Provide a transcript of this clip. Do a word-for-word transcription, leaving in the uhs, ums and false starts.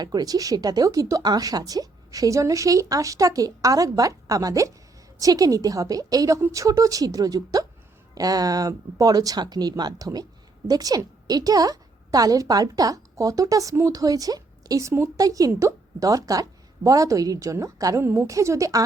করেছি সেটাতেও কিন্তু আঁশ আছে, সেই জন্য সেই আঁশটাকে আরেকবার আমাদের ছেঁকে নিতে হবে এই রকম ছোট ছিদ্রযুক্ত বড় ছাঁকনির মাধ্যমে। দেখছেন এটা তালের পাল্পটা কতটা স্মুথ হয়েছে। এই স্মুথটাই কিন্তু দরকার বড়া তৈরির জন্য, কারণ মুখে যদি